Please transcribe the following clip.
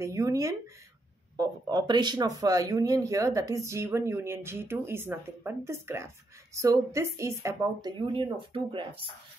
The union operation of union here, that is G1 union G2, is nothing but this graph. So this is about the union of two graphs.